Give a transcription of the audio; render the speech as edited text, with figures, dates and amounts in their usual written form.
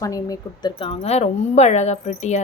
பண்ணியுமே கொடுத்துருக்காங்க. ரொம்ப அழகாக ப்ரிட்டியாக.